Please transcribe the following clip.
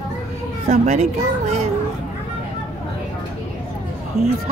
Somebody going. He's